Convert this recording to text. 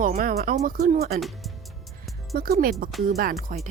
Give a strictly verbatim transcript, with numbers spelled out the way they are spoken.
ออกมาว่าเอ้ามาคือหน่วยอัน มาคือเม็ดบักอือบ้านข่อยแท้.